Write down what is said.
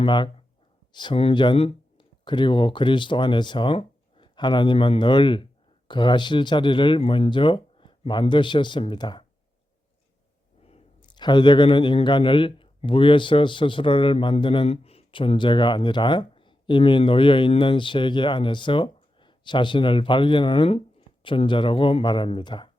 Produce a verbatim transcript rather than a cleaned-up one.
막, 성전, 그리고 그리스도 안에서 하나님은 늘 거하실 자리를 먼저 만드셨습니다. 하이데거는 인간을 무에서 스스로를 만드는 존재가 아니라 이미 놓여 있는 세계 안에서 자신을 발견하는 존재라고 말합니다.